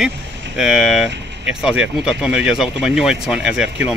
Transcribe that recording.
Ezt azért mutatom, mert ugye az autóban 80 000 km.